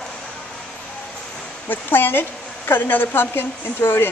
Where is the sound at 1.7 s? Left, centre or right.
Left.